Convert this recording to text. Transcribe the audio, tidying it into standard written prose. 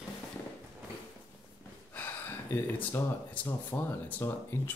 It's not fun. It's not interesting.